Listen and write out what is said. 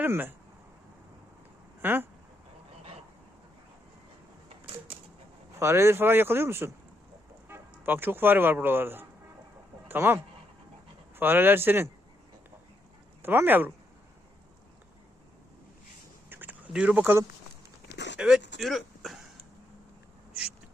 Mi? Ha? Fareleri falan yakalıyor musun? Bak çok fare var buralarda. Tamam. Fareler senin. Tamam yavrum. Hadi yürü bakalım. Evet yürü. Şşt.